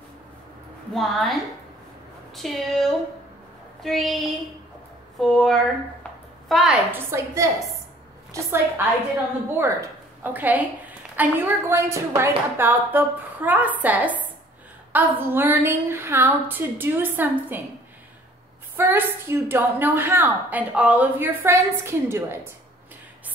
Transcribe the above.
1, 2, 3, 4, 5, just like this, just like I did on the board, okay? And you are going to write about the process of learning how to do something. First, you don't know how, and all of your friends can do it.